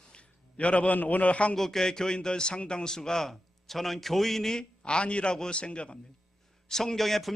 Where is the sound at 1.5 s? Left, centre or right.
Centre; by 6.0 s left.